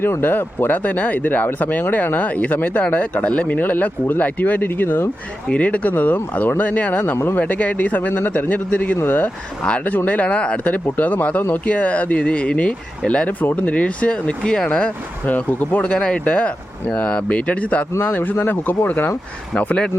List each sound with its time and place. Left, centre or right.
0.0 s speech: left
5.5 s speech: left
7.0 s speech: left
7.3 s speech: left
9.6 s speech: centre
15.3 s speech: left
15.8 s speech: centre; by 19.1 s left
19.5 s speech: centre